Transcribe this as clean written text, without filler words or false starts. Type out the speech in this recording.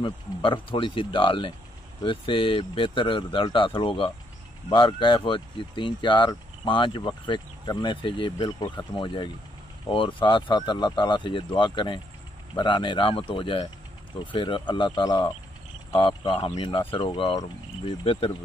में बर्फ़ थोड़ी सी डाल लें तो इससे बेहतर रिज़ल्ट हासिल होगा। बाहर कैफ 3, 4, 5 वक्फे करने से ये बिल्कुल ख़त्म हो जाएगी। और साथ साथ अल्लाह ताला से ये दुआ करें बरान रहमत हो जाए तो फिर अल्लाह ताला आपका हामी नासिर होगा और बेहतर।